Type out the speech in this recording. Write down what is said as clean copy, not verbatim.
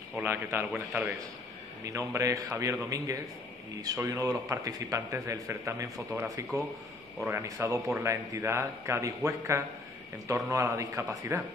Hola, ¿qué tal? Buenas tardes. Mi nombre es Javier Domínguez y soy uno de los participantes del certamen fotográfico organizado por la entidad Cádiz Huesca en torno a la discapacidad.